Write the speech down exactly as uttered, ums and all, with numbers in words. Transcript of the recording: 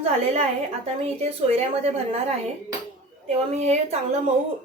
झालेलं आहे. आता मी इथे सोयऱ्यामध्ये भरणार आहे. तेव्हा मी हे चांगलं मऊ.